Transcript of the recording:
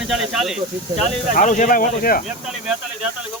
40, 40, 40. સારું છે ભાઈ, મોટું છે. 41, 42, 43.